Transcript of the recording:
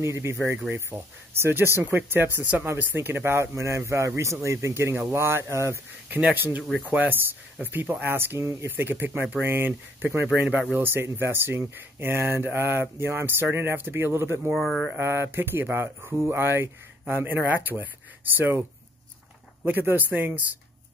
Need to be very grateful. So just some quick tips and something I was thinking about when I've recently been getting a lot of connection requests of people asking if they could pick my brain about real estate investing. And, you know, I'm starting to have to be a little bit more picky about who I interact with. So look at those things.